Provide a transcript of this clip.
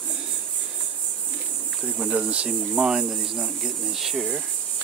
Big one doesn't seem to mind that he's not getting his share.